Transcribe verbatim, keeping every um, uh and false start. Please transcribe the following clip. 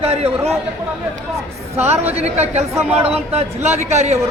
ಅಧಿಕಾರಿಯವರು, ಸಾರ್ವಜನಿಕ ಕೆಲಸ ಮಾಡುವಂತ ಜಿಲ್ಲಾಧಿಕಾರಿಯವರು.